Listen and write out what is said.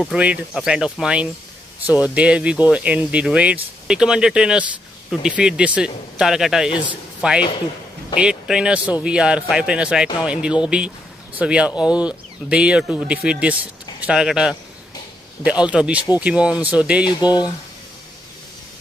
Raid, a friend of mine. So there we go in the raids. Recommended trainers to defeat this Tarkata is 5 to 8 trainers. So we are 5 trainers right now in the lobby. So we are all there to defeat this Tarkata, the Ultra Beast Pokemon. So there you go.